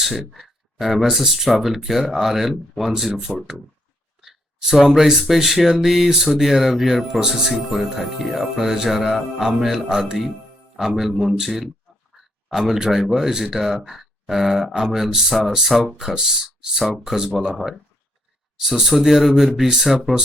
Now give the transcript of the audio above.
Messrs Travel Care RL 1042। So আমরা specially Saudi আরবিয়ার processing করে থাকি। আপনারা যারা আমেল আদি, আমেল মঞ্জিল, আমেল ড্রাইভার, যেটা আমেল সাউখাস বলা হয়। সো সৌদি আরবের ভিসা।